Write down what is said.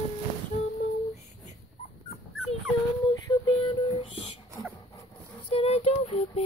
It's almost. It's almost feel better. Said I don't feel better.